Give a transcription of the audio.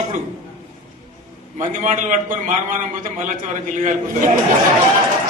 అప్పుడు మంది మాటలు పట్టుకొని మారమానం పోతే మళ్ళీ వచ్చే వరకు ఇల్లు కాలిపోతుంది.